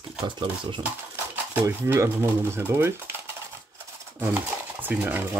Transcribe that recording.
Passt, glaube ich, so schon. So, ich wühle einfach mal so ein bisschen durch und ziehe mir einen